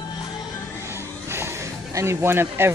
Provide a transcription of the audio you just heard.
I need one of every.